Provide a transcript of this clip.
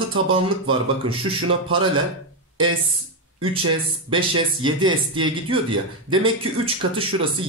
Tabanlık var bakın, şu şuna paralel S, 3S, 5S, 7S diye gidiyor diye. Demek ki 3 katı şurası.